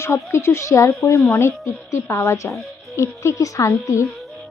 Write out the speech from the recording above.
সব কিছু শেয়ার করে মনের তৃপ্তি পাওয়া যায়, এর থেকে শান্তির।